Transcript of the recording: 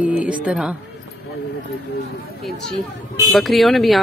इस तरह। जी, बकरियों ने भी।